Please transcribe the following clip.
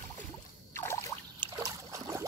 (no speech)